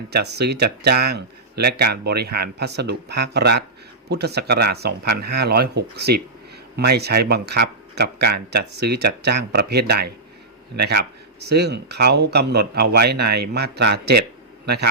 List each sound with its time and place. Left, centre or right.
0.1 s speech: right